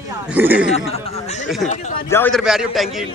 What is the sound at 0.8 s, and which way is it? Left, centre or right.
A man's voice, centre.